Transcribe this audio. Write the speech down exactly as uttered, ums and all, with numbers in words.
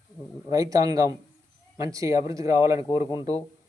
రైతాంగం మంచి అభివృద్ధికి రావాలని కోరుకుంటూ.